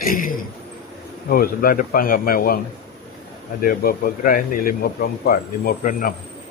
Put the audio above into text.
Oh, sebelah depan ramai orang. Ada berapa gerai ni? 54, 56.